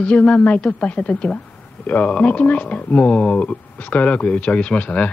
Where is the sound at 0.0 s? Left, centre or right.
Left.